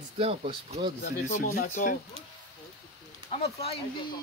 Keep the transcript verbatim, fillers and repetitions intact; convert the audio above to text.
En post-prod. Vous avez pas mon accord. I'm a flying V.